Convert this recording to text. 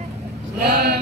La